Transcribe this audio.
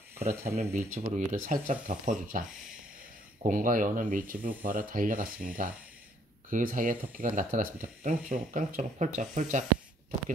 그렇다면 밀짚으로 위를 살짝 덮어주자. 곰과 여우는 밀짚을 구하러 달려갔습니다. 그 사이에 토끼가 나타났습니다. 깡총 깡총 폴짝 폴짝. 토끼는